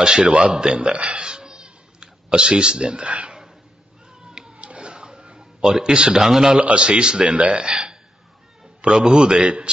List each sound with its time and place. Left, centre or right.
0.0 s speech: right
4.2 s a sound: centre
6.1 s a man's voice: centre
6.6 s a man's voice: right